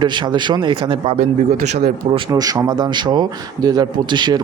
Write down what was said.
Suggestion. এখানে পাবেন বিগত সালের প্রশ্ন সমাধান সহ 2025-এর।